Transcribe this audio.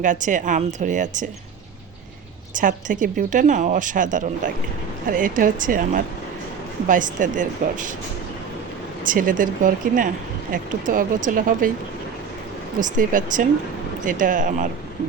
গাছে আম ধরে আছে। ছাদ থেকে ভিউটা না অসাধারণ লাগে। আর এটা হচ্ছে আমার বাইস্তাদের ঘর, ছেলেদের ঘর কি না একটু তো অগোছালো হবেই, বুঝতেই পারছেন। এটা আমার।